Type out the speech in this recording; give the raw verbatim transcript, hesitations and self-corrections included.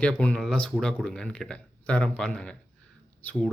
பொண்ணு நல்லா சூடாக கொடுங்கன்னு கேட்டேன். தரேன்ப்பான்னாங்க. சூடாக.